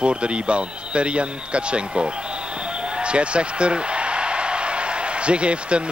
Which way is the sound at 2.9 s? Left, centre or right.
Right.